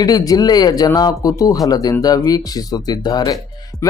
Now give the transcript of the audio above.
ಇಡೀ ಜಿಲ್ಲೆಯ ಜನ ಕುತೂಹಲದಿಂದ ವೀಕ್ಷಿಸುತ್ತಿದ್ದಾರೆ.